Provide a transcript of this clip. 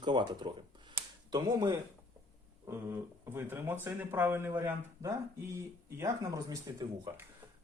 Ковато трохи. Тому ми витримо цей неправильний варіант. Да? І як нам розмістити вуха?